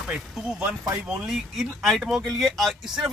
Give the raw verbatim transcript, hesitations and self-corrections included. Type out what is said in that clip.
To one five only. इन आइटमों के लिए सिर्फ।